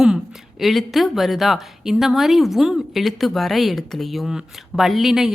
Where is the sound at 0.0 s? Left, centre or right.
Centre.